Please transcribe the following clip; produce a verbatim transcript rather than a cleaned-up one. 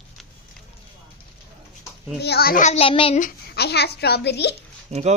We all have lemon. I have strawberry. ఇంకా.